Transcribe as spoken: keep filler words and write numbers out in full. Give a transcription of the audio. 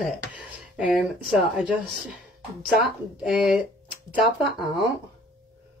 Um, so I just dab, uh, dab that out.